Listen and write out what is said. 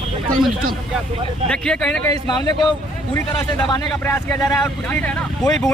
देखिए कहीं ना कहीं इस मामले को पूरी तरह से दबाने का प्रयास किया जा रहा है और कुछ भी कोई।